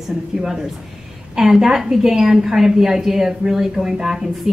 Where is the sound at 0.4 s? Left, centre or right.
Centre.